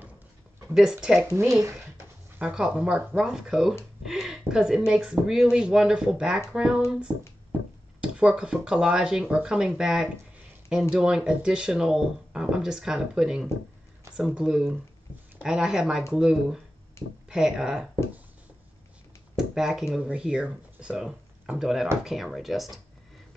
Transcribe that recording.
This technique, I call it the Mark Rothko, because it makes really wonderful backgrounds for collaging or coming back and doing additional. I'm just kind of putting some glue, and I have my glue backing over here, so I'm doing that off camera just.